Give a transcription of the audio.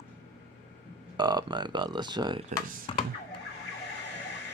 Oh my god, let's try this.